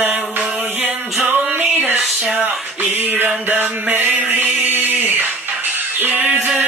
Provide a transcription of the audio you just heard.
在我眼中，你的笑依然的美丽。日子。